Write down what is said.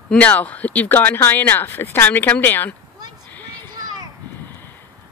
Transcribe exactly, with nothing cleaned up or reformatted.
No, you've gone high enough. It's time to come down. One, one entire.